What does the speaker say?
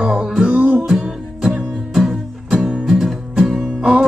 Lou.